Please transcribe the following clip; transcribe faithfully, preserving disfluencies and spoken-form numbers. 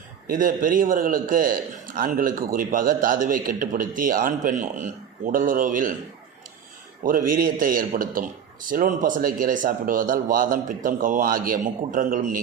இது பெரியவர்களுக்கு, ஆண்களுக்கு குறிப்பாக தாதுவை கட்டுப்படுத்தி ஆண் பெண் உடலுறவில் ஒரு வீரியத்தை ஏற்படுத்தும். சிலோன் பசலைக்கீரை சாப்பிடுவதால் வாதம், பித்தம், கபம் ஆகிய முக்குற்றங்களும்.